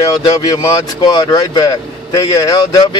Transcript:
LW Mod Squad right back. Take it, LW.